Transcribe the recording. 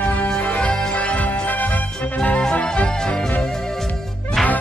(no speech)